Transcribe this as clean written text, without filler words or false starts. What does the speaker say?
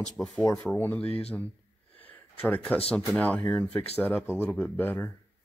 Once before for one of these, and try to cut something out here and fix that up a little bit better.